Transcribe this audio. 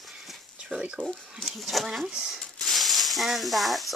It's really cool. I think it's really nice. And that's